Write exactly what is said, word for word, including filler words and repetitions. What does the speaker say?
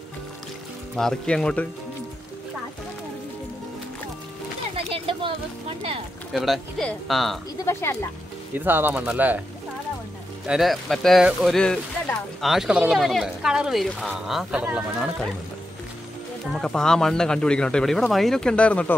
മറിക്കി അങ്ങോട്ട്. എവിടെ? ആ, ഇത് പക്ഷെ അല്ല, ഇത് സാധാ മണ്ണല്ലേ? അതിന്റെ മറ്റേ ഒരു ആഷ് കളറുള്ള മണ്ണല്ലേ? കളർ വരും. ആ കളറുള്ള മണ്ണാണ് കളിമണ്ണ്. നമുക്കപ്പോ ആ മണ്ണ് കണ്ടുപിടിക്കണം കേട്ടോ. ഇവിടെ ഇവിടെ വയലൊക്കെ ഉണ്ടായിരുന്നു കേട്ടോ.